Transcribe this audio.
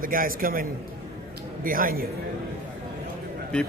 The guys coming behind you. Be